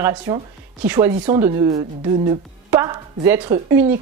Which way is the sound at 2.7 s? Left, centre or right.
Centre.